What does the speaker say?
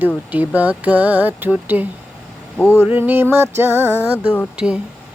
দুটি বাঁকা ঠোঁটে পূর্ণিমা চাঁদ ওঠে।